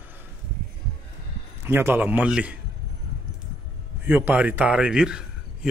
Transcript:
यहाँ तल मल्ली, यो पारी तारेभिर।